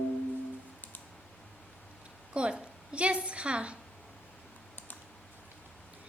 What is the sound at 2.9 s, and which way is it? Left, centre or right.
Speech, right.